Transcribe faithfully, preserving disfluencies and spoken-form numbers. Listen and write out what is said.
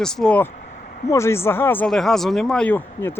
Число. Може, і за газ, але газу не маю. Ні, то.